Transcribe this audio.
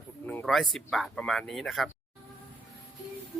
110 บาทประมาณนี้นะครับ